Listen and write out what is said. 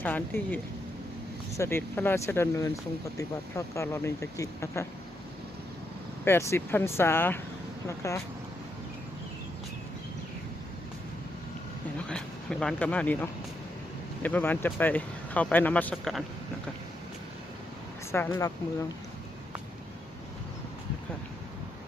ถานที่ เสด็จพระราชดำเนินทรงปฏิบัติพระกรณียกิจนะคะ80 พรรษานะคะ นี่นะคะแม่บ้านก็มานี่เนาะ เดี๋ยวแม่บ้านจะไปเข้าไปนมัสการนะคะ ศาลหลักเมือง นะคะ